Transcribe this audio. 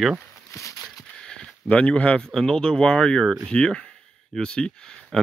Then you have another wire here, you see, and